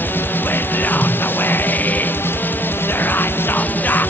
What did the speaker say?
With blown away the rights of dark.